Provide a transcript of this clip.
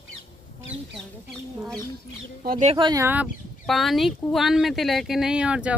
और देखो यहाँ पानी कुआन में ते लेके नहीं, और जब।